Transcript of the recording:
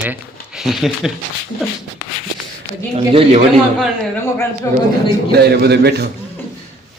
આમ જોઈ લ્યો વડીલ. રમકડાનો શોખ બધો લઈ ગયો. ડાયરે બધો બેઠો.